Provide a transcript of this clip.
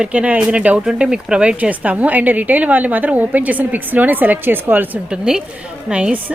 ఎవరికైనా ఏదైనా డౌట్ ఉంటే మీకు ప్రొవైడ్ చేస్తాము. అండ్ రిటైల్ వాళ్ళు మాత్రం ఓపెన్ చేసిన పిక్స్లోనే సెలెక్ట్ చేసుకోవాల్సి ఉంటుంది. నైస్.